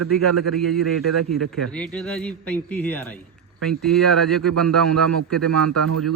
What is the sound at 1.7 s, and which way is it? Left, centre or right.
Speech, centre.